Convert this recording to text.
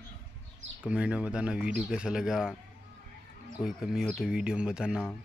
Comment में बताना video कैसा लगा, कोई कमी हो तो वीडियो में बताना।